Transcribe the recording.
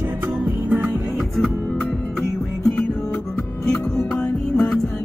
Chetu mina yetu, kiwe kidogo kikubwa ni.